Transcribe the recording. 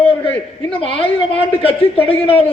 அவர்கள் இன்னும் 1000 ஆண்டு கட்சி தொடங்கினாலும்.